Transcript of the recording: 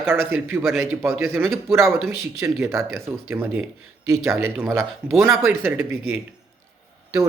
Card असेल, fee भरल्याची पावती असेल, म्हणजे पुरावा तुम्ही शिक्षण घेतात त्या संस्थेमध्ये, ते चालेल तुम्हाला. Bonafide certificate. तो.